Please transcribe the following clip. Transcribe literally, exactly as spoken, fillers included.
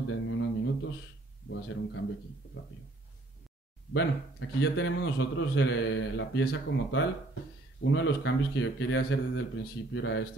Denme unos minutos, voy a hacer un cambio aquí rápido. Bueno, aquí ya tenemos nosotros eh, la pieza como tal. Uno de los cambios que yo quería hacer desde el principio era este.